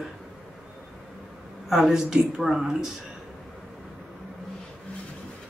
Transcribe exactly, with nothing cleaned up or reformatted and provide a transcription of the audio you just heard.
Of this deep bronze.